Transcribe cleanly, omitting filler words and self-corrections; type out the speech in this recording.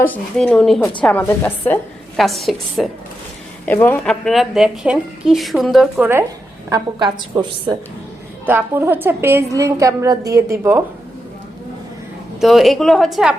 10 দিন উনি হচ্ছে আমাদের কাছে কাজ শিখছে এবং আপনারা দেখেন কি সুন্দর করে আপু কাজ করছে। তো আপুর হচ্ছে পেজ লিংক আমরা দিয়ে দিব। তো এগুলো হচ্ছে।